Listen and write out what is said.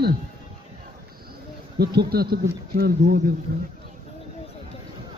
Bir to'xtatib, bir chiroyli duo berib turing.